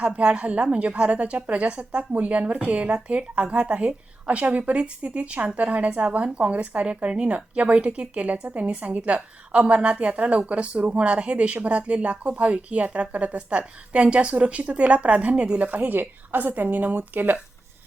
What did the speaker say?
हा भ्याड हल्ला म्हणजे भारताच्या प्रजासत्ताक मूल्यांवर केलेला थेट आघात आहे. अशा विपरीत स्थितीत शांत राहण्याचं आवाहन काँग्रेस कार्यकारिणीनं या बैठकीत केल्याचं त्यांनी सांगितलं. अमरनाथ यात्रा लवकरच सुरू होणार आहे. देशभरातले लाखो भाविक ही यात्रा करत असतात. त्यांच्या सुरक्षिततेला प्राधान्य दिलं पाहिजे, असं त्यांनी नमूद केलं.